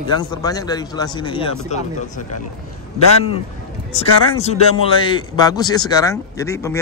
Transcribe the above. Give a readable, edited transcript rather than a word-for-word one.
Yang terbanyak dari sebelah sini, iya betul, betul sekali. Dan sekarang sudah mulai bagus ya sekarang. Jadi pemirsa.